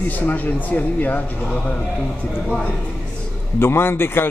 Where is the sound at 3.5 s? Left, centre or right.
Left.